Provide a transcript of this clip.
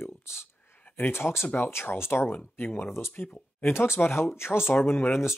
And he talks about Charles Darwin being one of those people. And he talks about how Charles Darwin went on this